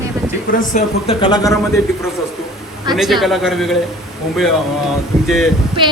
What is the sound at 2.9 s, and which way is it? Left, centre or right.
Speech, centre.